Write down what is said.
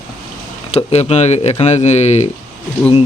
তো আপনার এখানে যে।